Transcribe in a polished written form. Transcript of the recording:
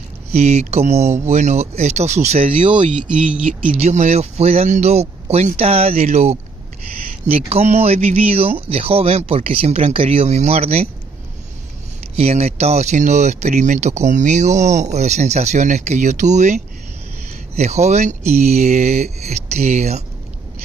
Y como, bueno, esto sucedió y Dios me fue dando cuenta de cómo he vivido de joven, porque siempre han querido mi muerte y han estado haciendo experimentos conmigo, sensaciones que yo tuve de joven y.